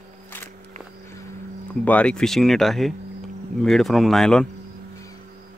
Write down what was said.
बारीक fishing net आहे, made from nylon.